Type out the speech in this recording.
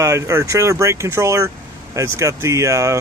Or trailer brake controller. It's got the